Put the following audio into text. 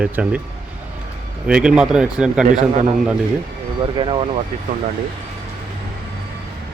చేయొచ్చండి. వెహికల్ మాత్రం ఎక్సలెంట్ కండిషన్తో ఉందండి ఇది. ఎవరికైనా వర్తిస్తుందండి.